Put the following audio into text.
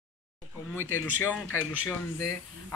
Con moita ilusión, ca ilusión de.